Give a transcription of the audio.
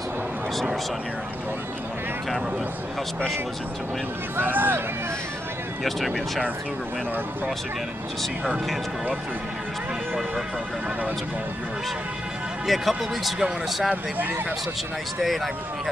We see your son here and your daughter didn't want to be on camera, but how special is it to win with your family? I mean, yesterday we had Sharon Pfluger win our lacrosse again, and to see her kids grow up through the years, being part of her program, I know that's a goal of yours. Yeah, a couple of weeks ago on a Saturday, we didn't have such a nice day, and we had